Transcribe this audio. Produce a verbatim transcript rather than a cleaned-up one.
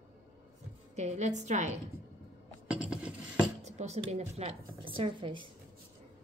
Okay, let's try. It's supposed to be in a flat surface.